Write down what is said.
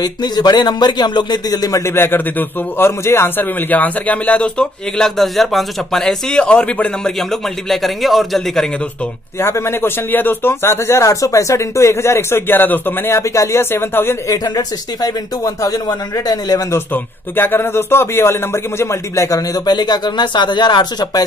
इतनी बड़े नंबर की हम लोग ने इतनी जल्दी मल्टीप्लाई कर दी दोस्तों, और मुझे आंसर भी मिल गया। आंसर क्या मिला है दोस्तों, 1,10,556। ऐसे ही और भी बड़े नंबर की हम लोग मल्टीप्लाई करेंगे और जल्दी करेंगे दोस्तों। यहाँ पे मैंने क्वेश्चन लिया दोस्तों 7865 इंटू 1111 दोस्तों। मैंने यहाँ पे क्या लिया 7865 इंटू 1111 दोस्तों। तो क्या करना है दोस्तों, अभी ये वाले नंबर की मुझे मल्टीप्लाई करनी है। तो पहले क्या करना है, 7856।